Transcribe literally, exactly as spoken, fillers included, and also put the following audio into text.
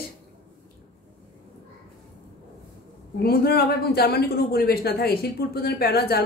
মূলধনের অভাব এবং জার্মানির কোনো উপনিবেশ না থাকে। শিল্প উৎপাদনের প্রেরণা।